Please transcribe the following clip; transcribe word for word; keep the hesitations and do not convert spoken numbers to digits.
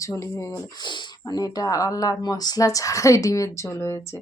ঝোলই হয়ে গেল। মানে এটা আল্লাহ মশলা ছাড়াই ডিমের ঝোল হয়েছে।